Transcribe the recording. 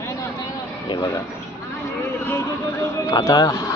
हे बघा आता.